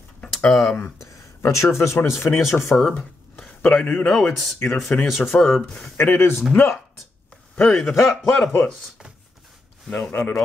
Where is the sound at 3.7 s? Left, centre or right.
Left.